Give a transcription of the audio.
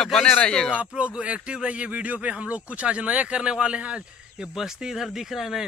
बने रहिएगा। तो आप लोग एक्टिव रहिए वीडियो पे। हम लोग कुछ आज नया करने वाले हैं। आज ये बस्ती इधर दिख रहा है ना।